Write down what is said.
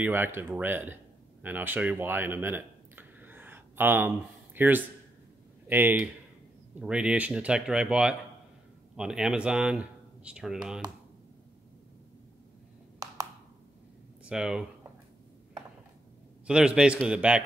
Radioactive red, and I'll show you why in a minute. Here's a radiation detector I bought on Amazon. Just turn it on. So there's basically the back.